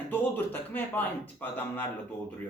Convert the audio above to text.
Doldur takımı hep aynı tip adamlarla dolduruyor.